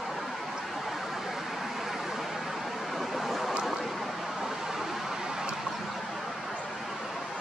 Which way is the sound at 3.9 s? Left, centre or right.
Centre.